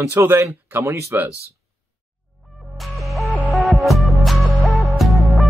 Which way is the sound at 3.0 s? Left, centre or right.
Centre.